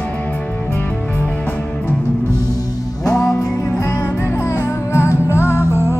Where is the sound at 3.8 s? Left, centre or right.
Left.